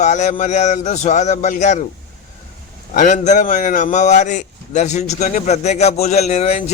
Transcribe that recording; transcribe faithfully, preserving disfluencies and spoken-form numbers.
ఆలయ మర్యాదలతో స్వాగతం పలికారు. అనంతరం ఆయన అమ్మవారి దర్శించుకొని ప్రత్యేక పూజలు నిర్వహించి.